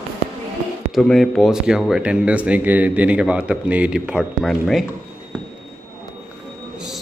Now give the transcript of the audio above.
तो मैं पहुंच गया हूँ अटेंडेंस देने के बाद अपने डिपार्टमेंट में।